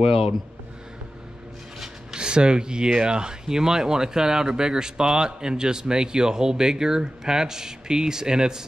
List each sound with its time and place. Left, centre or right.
2.1 s speech: right